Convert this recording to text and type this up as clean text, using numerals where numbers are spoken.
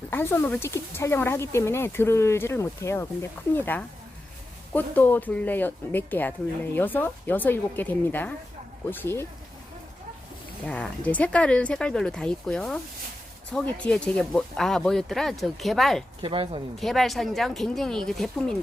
한 손으로 찍기 촬영을 하기 때문에 들지를 못해요. 근데 큽니다. 꽃도 둘레 몇 개야? 둘레 여섯, 일곱 개 됩니다. 꽃이. 자, 이제 색깔은 색깔별로 다 있고요. 저기 뒤에 저게 뭐였더라? 저 개발선인장. 개발선장 굉장히 이게 대품인데.